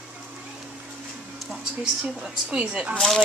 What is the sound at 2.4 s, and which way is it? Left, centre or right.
Speech, right.